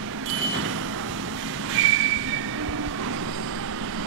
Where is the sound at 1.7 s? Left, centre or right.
Right.